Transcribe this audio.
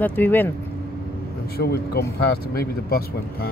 That we went. I'm sure we've gone past it. Maybe the bus went past.